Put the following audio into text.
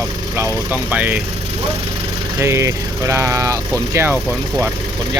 เราต้องไป เทเวลาขนแก้วขนขวดขนยา